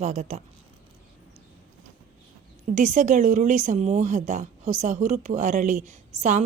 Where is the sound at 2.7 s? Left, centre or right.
Right.